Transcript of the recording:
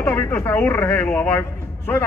Vitusta urheilua vai soita.